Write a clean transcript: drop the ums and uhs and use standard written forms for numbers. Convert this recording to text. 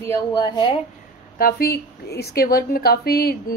दिया हुआ है। काफ़ी इसके वर्क में काफ़ी।